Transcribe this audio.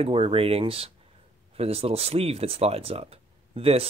Category ratings for this little sleeve that slides up. This